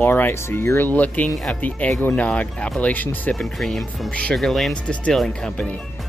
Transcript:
All right, so you're looking at the Eggonog Appalachian Sippin' Cream from Sugarlands Distilling Company.